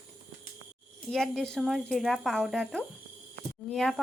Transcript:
ইয়াত দিছোঁ মই জিৰা পাউদাৰটো, ধনিয়া।